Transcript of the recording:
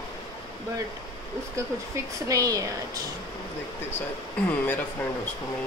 But उसका कुछ fix नहीं है आज। देखते शायद मेरा फ्रेंड है, उसको मिलने।